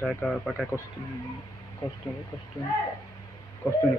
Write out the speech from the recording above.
Saya akan pakai kostum. Kostum, kostum. Kostum ni.